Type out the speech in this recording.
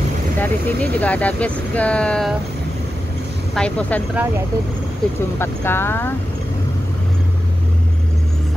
Dari sini juga ada bus ke Tai Po Central yaitu 74K.